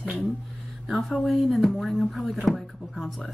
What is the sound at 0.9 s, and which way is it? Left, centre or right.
A woman's voice, centre.